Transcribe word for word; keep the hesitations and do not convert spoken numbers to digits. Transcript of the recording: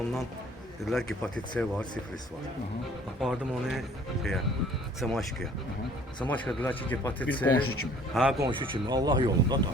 Ondan dedilər hepatit C var, sifilis var. Apardım onu şeyə, Samaşkaya. Samaşka dedilər ki, hepatit C. Bir qonşu kimi. Hə, qonşu kimi. Allah yolunda da.